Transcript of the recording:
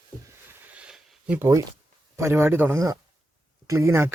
ഇനി പോയി പരിപാടി തുടങ്ങുക, ക്ലീനാക്കുക.